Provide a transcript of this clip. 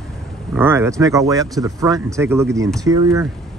All right, let's make our way up to the front and take a look at the interior.